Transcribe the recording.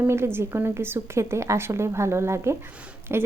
মিলে যে কোনো কিছু খেতে আসলে ভালো লাগে। এই।